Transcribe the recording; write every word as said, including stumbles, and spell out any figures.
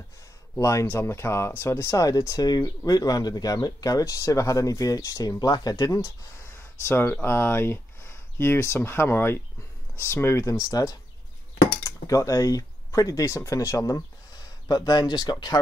Lines on the car. So I decided to root around in the garage, see if I had any V H T in black. I didn't, so I used some Hammerite smooth instead. Got a pretty decent finish on them, but then just got carried